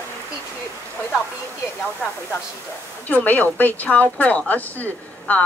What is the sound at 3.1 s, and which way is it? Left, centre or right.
Speech, left.